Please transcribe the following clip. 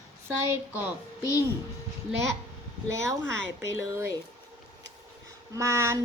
ไส้กรอกปิ้ง และแล้วหายไปเลย มาร